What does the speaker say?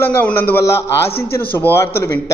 ఉన్నందువల్ల ఆశించిన శుభవార్తలు వింటారు.